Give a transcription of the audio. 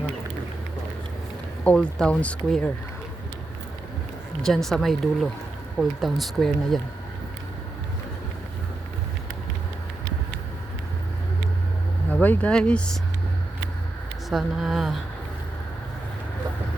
Old Town Square. Diyan sa may dulo. Old Town Square na yan. Bye bye guys. Sana.